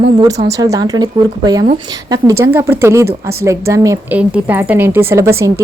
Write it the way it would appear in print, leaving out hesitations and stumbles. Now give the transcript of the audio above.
3 సంవత్సరాలు దాంట్లోనే కూరుకుపోయాము. నాకు నిజంగా అప్పుడు తెలియదు అసలు ఎగ్జామ్ ఏంటి, ప్యాటర్న్ ఏంటి, సిలబస్ ఏంటి.